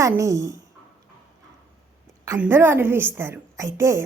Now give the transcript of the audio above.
అందరూ అనుభవిస్తారు. అయితే.